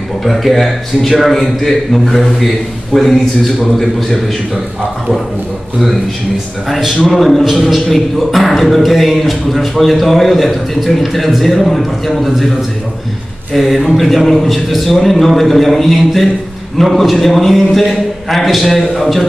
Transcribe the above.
Perché sinceramente non credo che quell'inizio del secondo tempo sia piaciuto a qualcuno. Cosa ne dici, mister? A nessuno, nemmeno sottoscritto, anche perché nello spogliatoio ho detto attenzione il 3-0, ma noi partiamo da 0-0. Non perdiamo la concentrazione, non regaliamo niente, non concediamo niente, anche se a un certo